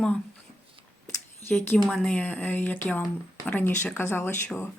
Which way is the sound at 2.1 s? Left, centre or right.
Left.